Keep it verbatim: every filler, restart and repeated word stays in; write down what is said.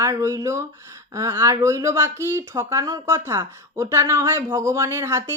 আর রইল আর রইল বাকি ঠকানোর কথা, ওটা না হয় ভগবানের হাতেই।